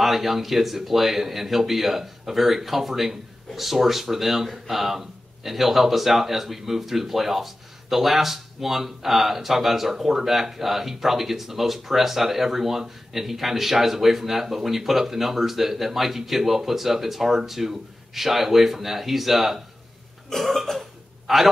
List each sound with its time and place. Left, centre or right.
0.0 s speech: centre
20.2 s burping: centre